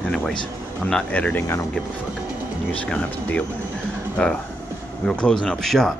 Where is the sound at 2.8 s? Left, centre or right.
Left.